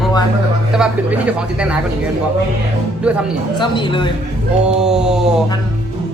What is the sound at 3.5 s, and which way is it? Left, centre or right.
Speech, centre.